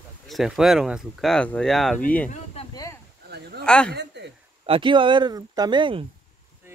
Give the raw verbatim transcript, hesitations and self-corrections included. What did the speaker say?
Se fueron a su casa, ya bien. Ah, aquí va a haber también.